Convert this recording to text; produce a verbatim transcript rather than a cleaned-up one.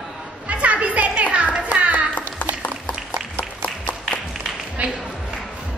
พัชชา present หน่อยค่ะพัชชา ไม่